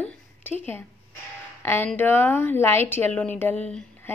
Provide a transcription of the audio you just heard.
ठीक है, and light yellow needle.